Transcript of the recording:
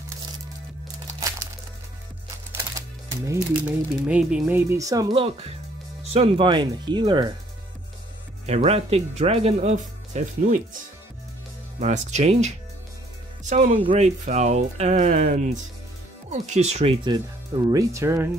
Maybe, maybe, maybe, maybe some luck. Sunvine Healer. Erratic Dragon of Tefnuit. Mask Change. Solomon Great Fowl and Orchestrated Return.